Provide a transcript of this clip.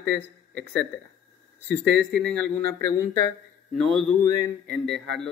Etcétera. Si ustedes tienen alguna pregunta, no duden en dejarlo.